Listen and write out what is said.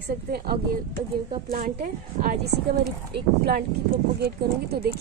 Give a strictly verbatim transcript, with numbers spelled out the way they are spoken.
सकते हैं agave agave का प्लांट है। आज इसी का मैं एक प्लांट की प्रोपोगेट करूंगी। तो देखिए।